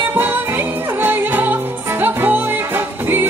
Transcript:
Полмира я с такой, как ты.